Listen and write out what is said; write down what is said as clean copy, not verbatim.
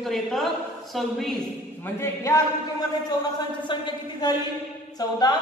उत्तर येतं 26. म्हणजे या आकृतीमध्ये चौरसांची संख्या किती झाली? 14.